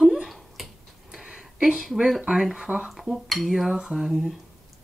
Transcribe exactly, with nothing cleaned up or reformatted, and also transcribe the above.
Ich will einfach probieren.